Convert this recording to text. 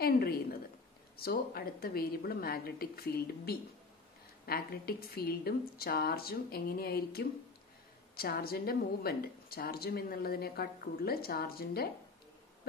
Entry ചെയ്യുന്നത്. So അടുത്ത variable magnetic field B. Magnetic ഫീൽഡും ചാർജും എങ്ങനെയായിരിക്കും? ചാർജിന്റെ മൂവ്മെൻറ്റ്, ചാർജും എന്നുള്ളതിനേക്കാൾ കൂടുതൽ ചാർജിന്റെ